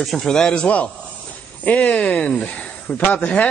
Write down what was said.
For that as well. And we pop the hat.